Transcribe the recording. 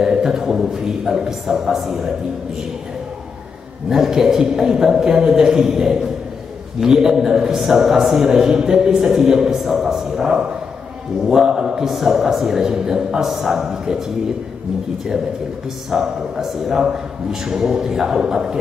تدخل في القصة القصيرة جدا. الكاتب أيضا كان ذكيا، لأن القصة القصيرة جدا ليست هي القصة القصيرة، والقصة القصيرة جدا أصعب بكثير من كتابة القصة القصيرة لشروطها أو أركانها.